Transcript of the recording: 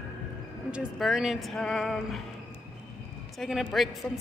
I'm just burning time, taking a break from